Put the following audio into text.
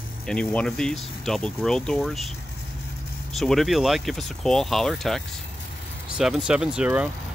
Any one of these, double grill doors. So whatever you like, give us a call, holler, text, 770.